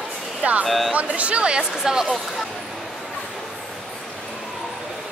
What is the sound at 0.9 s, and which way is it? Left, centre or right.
Speech, right.